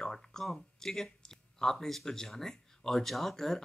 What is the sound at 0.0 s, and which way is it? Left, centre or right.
Speech, centre.